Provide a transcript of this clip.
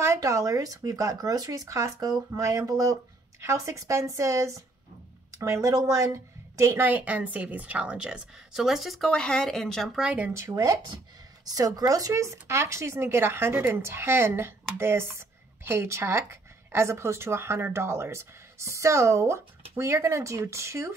$5. We've got groceries, Costco, my envelope, house expenses, my little one, date night, and savings challenges. So let's just go ahead and jump right into it. So groceries actually is going to get 110 this paycheck as opposed to $100. So we are going to do